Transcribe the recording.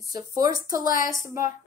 It's the fourth to last.